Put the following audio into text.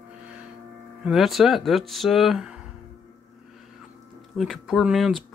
And that's it. That's like a poor man's